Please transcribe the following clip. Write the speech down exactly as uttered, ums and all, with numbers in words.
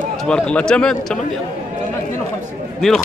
تبارك الله. الثمن الثمن ديالها اثنين وخمسين. اثنين.